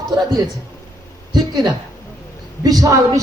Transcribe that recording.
ভক্তরা দিয়েছে, ঠিক কিনা? বিশাল।